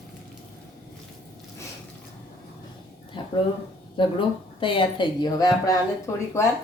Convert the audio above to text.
આપણો રગડો તૈયાર થઈ ગયો. હવે આપણે આને થોડીક વાર.